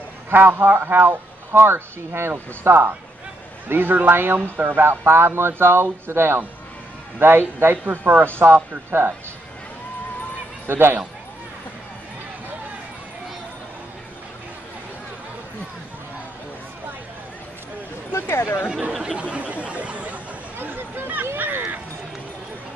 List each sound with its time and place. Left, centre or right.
0.3 s speech: right
10.7 s speech: right
18.3 s speech: left
18.7 s speech: right
19.0 s a sound: right
20.5 s a sound: right